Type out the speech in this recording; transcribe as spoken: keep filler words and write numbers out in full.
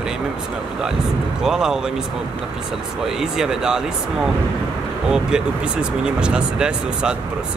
Vreme, mislim, evo dalje su tu kola, ovaj, mi smo napisali svoje izjave, dali smo, opisali smo i njima šta se desilo, sad se.